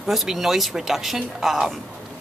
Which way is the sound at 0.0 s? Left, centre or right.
Centre.